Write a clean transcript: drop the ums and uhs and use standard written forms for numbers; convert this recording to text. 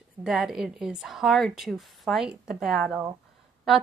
that it is hard to fight the battle. Not